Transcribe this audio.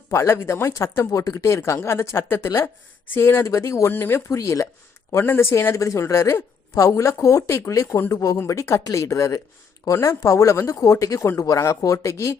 பல விதமாய் சத்தம் போட்டுக்கிட்டே இருக்காங்க. அந்த சத்தத்தில் சேனாதிபதி ஒன்றுமே புரியலை. உடனே இந்த சேனாதிபதி சொல்கிறாரு, பவுலை கோட்டைக்குள்ளே கொண்டு போகும்படி கட்டளையிடுறாரு. உடனே பவுலை வந்து கோட்டைக்கு கொண்டு போகிறாங்க. கோட்டைக்கு.